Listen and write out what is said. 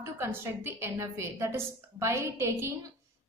To construct the NFA, that is by taking